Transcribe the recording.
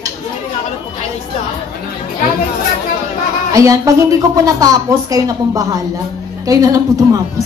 Ayan, pag hindi ko po natapos, kayo na pong bahala. Kayo na lang po tumapos.